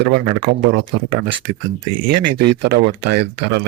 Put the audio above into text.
ನಡ್ಕೊಂಡ್ ಬರೋ ತರ ಕಾಣಿಸ್ತಿತ್ತಂತೆ. ಏನಿದು ಈ ತರ ಬರ್ತಾ ಇರ್ತಾರಲ್ಲ.